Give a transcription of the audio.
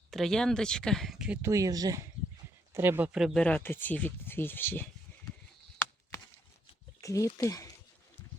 Трояндочка квітує вже. Треба прибирати ці відцвівші квіти.